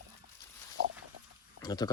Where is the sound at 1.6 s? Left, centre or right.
Centre.